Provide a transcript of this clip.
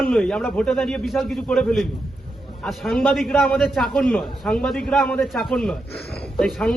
নই, আমরা ভোটে দাঁড়িয়ে বিশাল কিছু করে ফেলিনি। আর সাংবাদিকরা আমাদের চাকর নয়, সাংবাদিকরা আমাদের চাকর নয়। তাই।